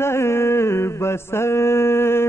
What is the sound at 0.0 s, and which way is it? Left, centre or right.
Mantra, left.